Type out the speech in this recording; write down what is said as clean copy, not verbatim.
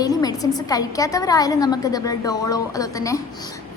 Daily medicines കഴിക്കാത്തവരായാലും നമുക്ക് ഇതേപോലെ ഡോളോ, അതുപോലെ തന്നെ.